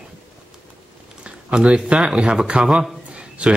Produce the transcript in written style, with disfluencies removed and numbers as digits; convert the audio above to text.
Underneath that we have a cover. So we